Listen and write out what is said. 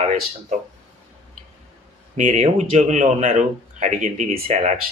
ఆవేశంతో. మీరేం ఉద్యోగంలో ఉన్నారు? అడిగింది విశాలాక్షి.